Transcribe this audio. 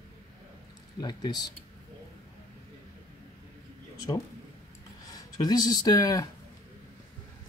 Like this. So this is the